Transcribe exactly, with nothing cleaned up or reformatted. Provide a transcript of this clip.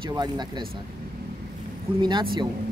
Działali na Kresach. Kulminacją